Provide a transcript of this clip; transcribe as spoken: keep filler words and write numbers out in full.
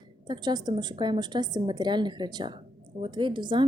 Так часто ми шукаємо щастя в матеріальних речах. От вийду заміж.